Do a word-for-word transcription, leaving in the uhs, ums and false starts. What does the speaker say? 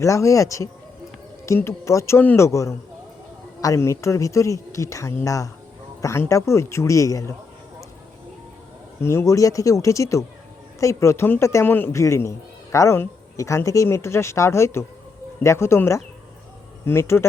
মেঘলা হয়ে আছে, কিন্তু প্রচণ্ড গরম। আর মেট্রোর ভেতরে কি ঠান্ডা, প্রাণটা পুরো জুড়িয়ে গেল। নিউ গড়িয়া থেকে উঠেছি তো, তাই প্রথমটা তেমন ভিড় নেই, কারণ এখান থেকেই মেট্রোটা স্টার্ট হয় তো। দেখো তোমরা মেট্রোটা।